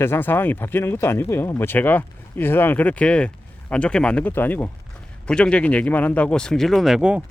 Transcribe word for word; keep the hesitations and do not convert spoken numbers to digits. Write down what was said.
세상 상황이 바뀌는 것도 아니고요. 뭐 제가 이 세상을 그렇게 안 좋게 만든 것도 아니고 부정적인 얘기만 한다고 성질로 내고.